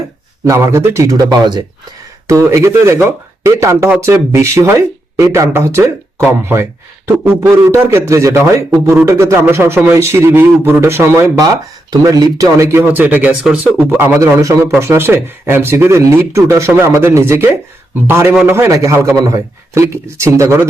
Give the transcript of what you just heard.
নামার ক্ষেত্রে T2টা পাওয়া যায়। তো এক্ষেত্রে দেখো, এই টানটা হচ্ছে বেশি হয়, এই টানটা হচ্ছে কম হয়। তো উপরে ওঠার ক্ষেত্রে যেটা হয়, উপরে ওঠার ক্ষেত্রে আমরা সবসময় সিঁড়ি বেয়ে উপরে ওঠার সময় বা তোমরা লিফটে অনেকে হচ্ছে এটা গ্যাস করছো, আমাদের অনেক সময় প্রশ্ন আসে এমসিকিউতে, লিফট ওঠার সময় আমাদের নিজেকে ভারী মনে হয় নাকি হালকা মনে হয়? তাহলে চিন্তা করো।